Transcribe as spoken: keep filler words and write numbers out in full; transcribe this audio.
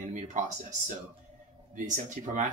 Nanometer process. So the seventeen Pro Max.